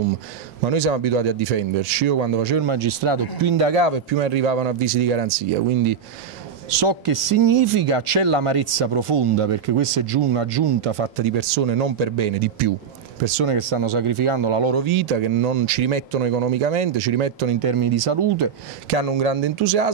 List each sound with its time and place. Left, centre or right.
0.7 s speech: right
2.7 s speech: right
3.4 s speech: right
6.7 s speech: right
13.2 s speech: right
18.9 s speech: right